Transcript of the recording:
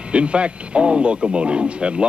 In fact, all locomotives had